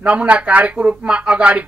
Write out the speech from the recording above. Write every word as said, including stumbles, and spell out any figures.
नमुना कार्यको रूपमा अगाडि।